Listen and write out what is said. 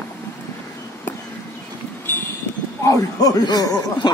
Oh.